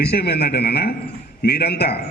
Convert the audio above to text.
విషయం ఏంటంటే నాన్న, మీరంతా.